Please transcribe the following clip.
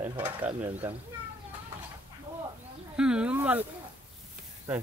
រត់កើតមានអញ្ចឹង มัน